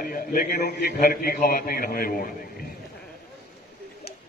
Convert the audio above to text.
लेकिन उनकी घर की खवातीन हमें वोट देंगी।